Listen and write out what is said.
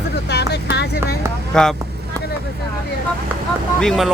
สะดุดตาแม่ค้าใช่ไหม ครับ ก็เลยไปซื้อทุเรียน วิ่งมา